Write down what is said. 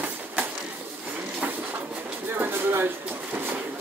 Левый набирай очко.